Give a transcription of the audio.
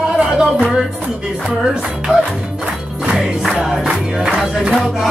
Are the words to this verse? Quesadillas.